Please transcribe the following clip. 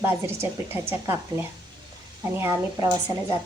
बाजरीच्या पिठाच्या कापण्या. आणि आम्ही प्रवासाला जात.